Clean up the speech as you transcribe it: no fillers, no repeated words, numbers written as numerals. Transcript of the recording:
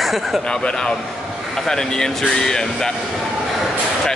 No, but I've had a knee injury, and that.